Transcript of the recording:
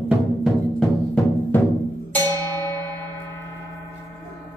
(no speech)